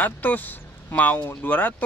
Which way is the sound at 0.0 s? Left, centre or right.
Left.